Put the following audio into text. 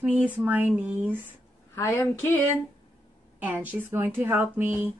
Me is my niece. Hi, I'm Khin. And she's going to help me.